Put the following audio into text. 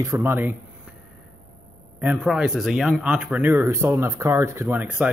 For money and prizes. A young entrepreneur who sold enough cards could win exciting.